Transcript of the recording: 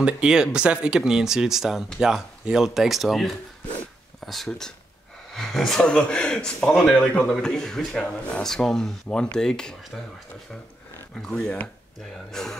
De eer, besef, ik heb niet eens hier iets staan. Ja, de hele tekst wel. Hier. Dat is goed. Dat is wel spannend eigenlijk, want dat moet één keer goed gaan. Hè. Ja, dat is gewoon one take. Wacht, hè, wacht even. Een goeie, hè. Ja, nee.